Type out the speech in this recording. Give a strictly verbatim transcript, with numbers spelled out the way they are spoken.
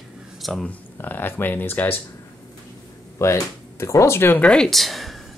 So I'm uh, acclimating these guys. But the corals are doing great.